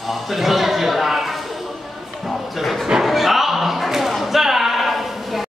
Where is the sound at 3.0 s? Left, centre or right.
Centre.